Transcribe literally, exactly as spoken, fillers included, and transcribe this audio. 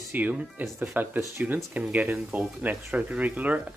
S U is the fact that students can get involved in extracurricular.